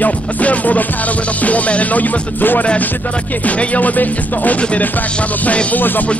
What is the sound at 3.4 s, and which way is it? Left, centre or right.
Music, left.